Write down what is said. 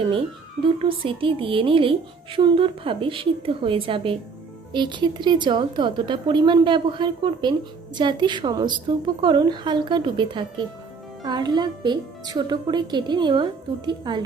দুটো সিটি দিয়ে নিলেই সুন্দরভাবে সিদ্ধ হয়ে যাবে। এক্ষেত্রে জল ততটা পরিমাণ ব্যবহার করবেন যাতে সমস্ত উপকরণ হালকা ডুবে থাকে। আর লাগবে ছোট করে কেটে নেওয়া দুটি আলু।